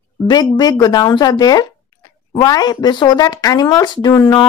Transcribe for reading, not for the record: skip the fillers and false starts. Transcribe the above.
Big, big godowns are there. Why? So that animals do not